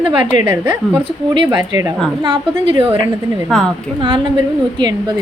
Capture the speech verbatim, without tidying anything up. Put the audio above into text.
Battery ഇടരുത്, കുറച്ച് കൂടിയ ബാറ്ററി ഇടാവും. നാൽപ്പത്തഞ്ച് രൂപ ഒരെണ്ണത്തിന് വരും. ആ, ഓക്കെ. നാലെണ്ണം വരുമ്പോൾ നൂറ്റി എൺപത്.